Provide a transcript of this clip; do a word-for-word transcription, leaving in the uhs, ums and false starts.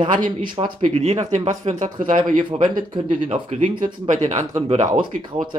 Der H D M I-Schwarzpegel, je nachdem was für einen S A T-Resolver ihr verwendet, könnt ihr den auf gering setzen, bei den anderen würde er ausgegraut sein.